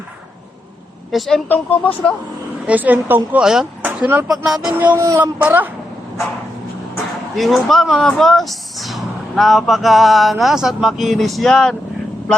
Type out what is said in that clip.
SM Tungko, boss, no? SM Tungko, ayan. Sinalpak natin yung lampara. Di ho ba, mga boss? Napakaangas at makinis yan.